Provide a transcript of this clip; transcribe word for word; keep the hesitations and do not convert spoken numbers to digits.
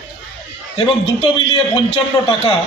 এবং দুটো মিলিয়ে পঞ্চান্ন টাকা।